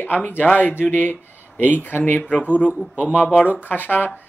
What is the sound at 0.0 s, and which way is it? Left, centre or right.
Speech, left.